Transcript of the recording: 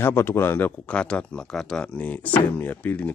Hapa tuko tunaendelea kukata, tunakata ni sehemu ya pili. Ni